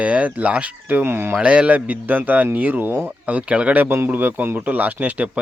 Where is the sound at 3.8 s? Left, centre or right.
Right.